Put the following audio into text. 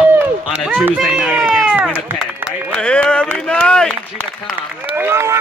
On a Tuesday night against Winnipeg, right? We're here every night. I need you to come.